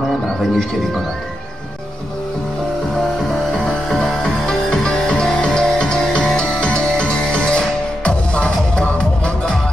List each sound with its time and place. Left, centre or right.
0.4 s speech: centre
3.2 s music: centre
4.2 s music: centre